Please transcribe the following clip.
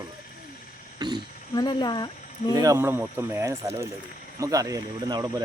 അങ്ങനല്ല. ഇതൊക്കെ നമ്മൾ മൊത്തം മേന സ്ഥലമില്ലേ, നമുക്കറിയാലോ ഇവിടുന്ന് അവിടെ വരെ.